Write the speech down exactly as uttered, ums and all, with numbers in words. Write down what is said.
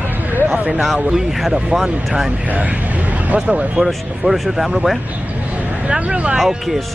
Half an hour. We had a fun time here. कस्तो भयो photo photoshoot राम्रो भयो? राम्रो भयो। Okay.